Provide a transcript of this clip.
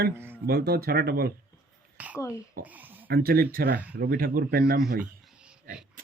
বলতো ছড়াটা বল। কই? আঞ্চলিক ছড়া, রবি ঠাকুর পেন নাম হই।